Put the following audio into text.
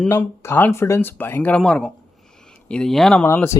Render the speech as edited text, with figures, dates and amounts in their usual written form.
எண்ணம், கான்ஃபிடென்ஸ் பயங்கரமாக இருக்கும். இது ஏன் நம்மளால் செய்ய